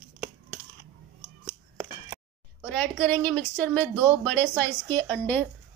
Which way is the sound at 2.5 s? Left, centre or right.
Centre.